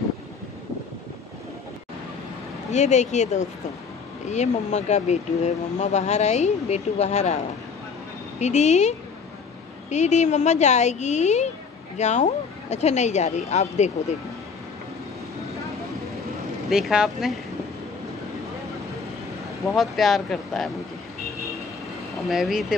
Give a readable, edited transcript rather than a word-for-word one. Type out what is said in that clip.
ये देखिए दोस्तों, ये मम्मा का बेटू है। मम्मा बाहर आई, बेटू बाहर आया। पीडी पीडी मम्मा जाएगी, जाऊं? अच्छा नहीं जा रही। आप देखो देखो, देखा आपने, बहुत प्यार करता है मुझे और मैं भी इसे।